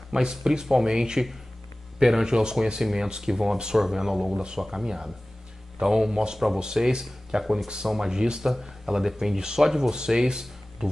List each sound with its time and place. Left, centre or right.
0.1 s speech: centre